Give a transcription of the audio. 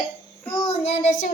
ഓ, ഞാൻ രക്ഷ.